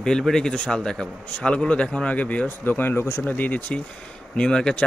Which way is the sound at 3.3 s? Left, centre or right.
Left.